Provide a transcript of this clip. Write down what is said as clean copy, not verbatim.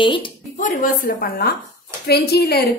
8. இப்போ ரிவர்ஸ்ல பண்ணலாம். 20ல இருக்கு.